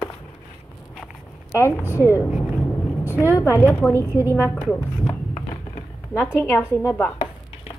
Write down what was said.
And two My Little Pony Cutie Mark Crew. Nothing else in the box.